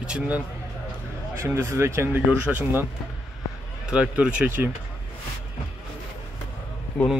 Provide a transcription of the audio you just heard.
İçinden şimdi size kendi görüş açımdan traktörü çekeyim. Bunun